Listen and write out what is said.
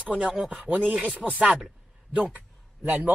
Qu'on est irresponsable. Donc, l'allemand.